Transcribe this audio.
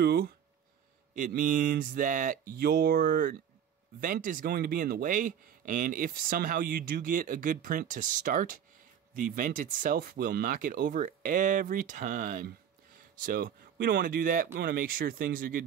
It means that your vent is going to be in the way, and if somehow you do get a good print to start, the vent itself will knock it over every time. So we don't want to do that. We want to make sure things are good.